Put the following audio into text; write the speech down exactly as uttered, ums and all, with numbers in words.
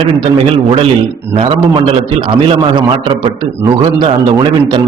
உணவின் தன்மைகள் உடலில் நரம்பு மண்டலத்தில் அமிலமாக மாற்றப்பட்டு நுகர்ந்த அந்த உணவின் தன்மை.